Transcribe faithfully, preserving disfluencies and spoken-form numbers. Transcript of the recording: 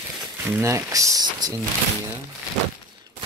Next in here.